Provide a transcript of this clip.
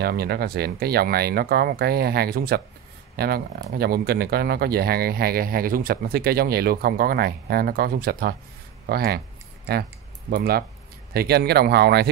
Nhôm nhìn rất là xịn. Cái dòng này nó có một cái hai cái súng xịt. Cái dòng bơm kinh này nó có về hai cái súng xịt, nó thiết kế giống vậy luôn, không có cái này ha, nó có súng xịt thôi, có hàng ha, bơm lớp. Thì trên cái đồng hồ này.